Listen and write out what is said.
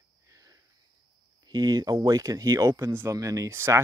He opens them and he